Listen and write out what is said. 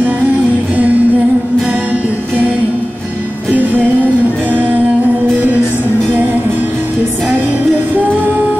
My end and my beginning. Even if I lose something, to start you.